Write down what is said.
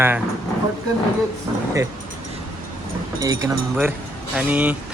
पटकन लगेच. एक नंबर. आणि.